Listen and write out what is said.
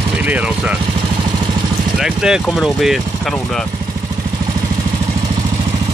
I lera och så här. Det kommer nog bli kanon där.